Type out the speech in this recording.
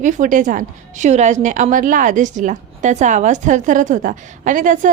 Footage आण, शिवराजने अमरला आदेश दिला. त्याचा आवाज थरथरत होता आणि त्याचं.